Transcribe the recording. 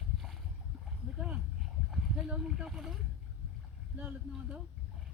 বেটা, খেলো মুখটা পটল লাউলত নামা দাও।